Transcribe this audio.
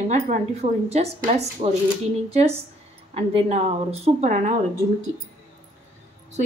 24 inches plus ஒரு 18 inches and then ஒரு சூப்பரான ஒரு ஜிமிக்கி. ஸோ.